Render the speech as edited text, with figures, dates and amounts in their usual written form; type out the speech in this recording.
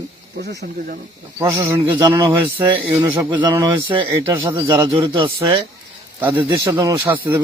প্রশাসনকে জানানো হয়েছে, ইউনিসেফকে জানানো হয়েছে। এটার সাথে যারা জড়িত আছে তাদের দৃষ্টান্তমূলক শাস্তি দেবে।